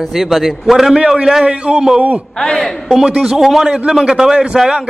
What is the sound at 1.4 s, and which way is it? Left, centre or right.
Speech, right.